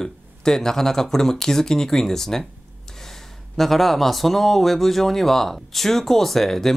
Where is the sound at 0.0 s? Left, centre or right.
Centre.